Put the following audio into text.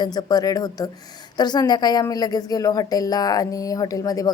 त्यांचं परेड होतं. तर संध्याकाळी आम्ही लगेच गेलो हॉटेलला आणि हॉटेलमध्ये.